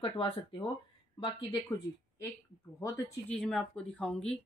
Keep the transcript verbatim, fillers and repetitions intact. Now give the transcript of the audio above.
कटवा सकते हो। बाकी देखो जी, एक बहुत अच्छी चीज़ मैं आपको दिखाऊंगी।